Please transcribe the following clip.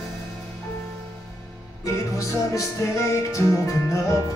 It was a mistake to open up.